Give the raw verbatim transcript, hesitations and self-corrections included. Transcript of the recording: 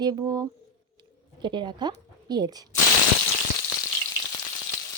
দেব কেটে রাখা পেঁয়াজ।